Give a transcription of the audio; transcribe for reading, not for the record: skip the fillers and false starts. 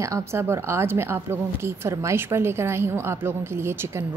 आप सब। और आज मैं आप लोगों की फरमाइश पर लेकर आई हूँ आप लोगों के लिए चिकन।